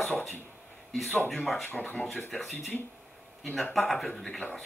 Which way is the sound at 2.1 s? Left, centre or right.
Centre.